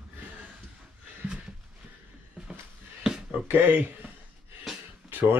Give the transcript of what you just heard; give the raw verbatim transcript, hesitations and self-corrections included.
Okay, twenty.